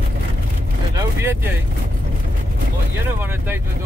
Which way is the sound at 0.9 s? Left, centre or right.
Centre.